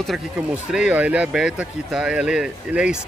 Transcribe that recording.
Outro aqui que eu mostrei, ó, ele é aberto aqui, tá? Ele é